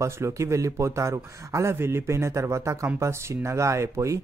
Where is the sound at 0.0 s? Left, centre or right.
Right.